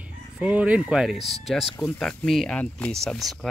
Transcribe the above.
For inquiries, just contact me and please subscribe.